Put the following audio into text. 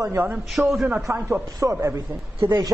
Children are trying to absorb everything.